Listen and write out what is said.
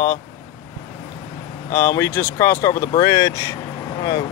We just crossed over the bridge.